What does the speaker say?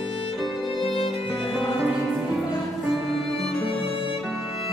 (no speech)